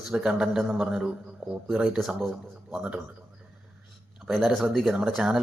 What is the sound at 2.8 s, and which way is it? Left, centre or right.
Speech, centre.